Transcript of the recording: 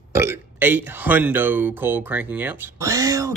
800 coil cranking amps. Well,